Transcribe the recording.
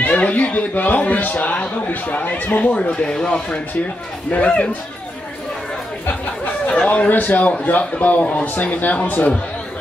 Well, you did, but don't be shy. Don't be shy. It's Memorial Day. We're all friends here. Americans. All the rest of y'all dropped the ball on singing that one, so.